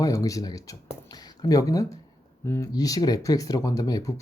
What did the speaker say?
0이 지나겠죠. 그럼 여기는 이 식을 fx라고 한다면 f'